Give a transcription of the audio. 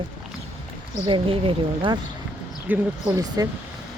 Bu belgeyi veriyorlar. Gümrük polisi.